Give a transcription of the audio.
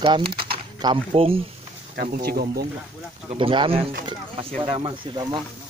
Kampung Cigombong dengan Pasir Damang.